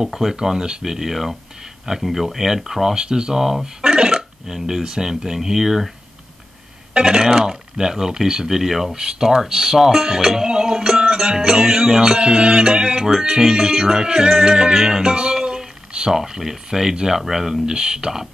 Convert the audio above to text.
Click on this video. I can go add cross dissolve and do the same thing here. And now that little piece of video starts softly. It goes down to where it changes direction, and then it ends softly. It fades out rather than just stopping.